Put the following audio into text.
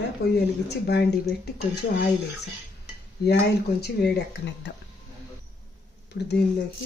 పొయ్యి వెలిగించి బాండి పెట్టి కొంచెం ఆయిల్ వేసాం. ఈ ఆయిల్ కొంచెం వేడెక్కనిద్దాం. ఇప్పుడు దీనిలోకి